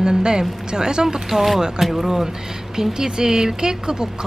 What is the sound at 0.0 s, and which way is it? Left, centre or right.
Speech, right.